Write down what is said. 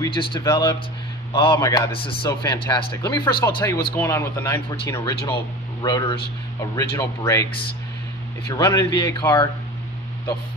We just developed. Oh my God, this is so fantastic. Let me first of all tell you what's going on with the 914 original rotors, original brakes. If you're running a V8 car, the